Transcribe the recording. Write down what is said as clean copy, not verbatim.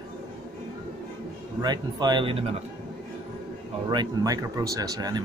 Writing file in a minute, or writing microprocessor any